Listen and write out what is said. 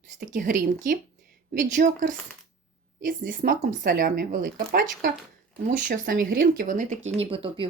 Ось такі грінки від Jokers і зі смаком салямі. Велика пачка, тому що самі грінки, вони такі нібито.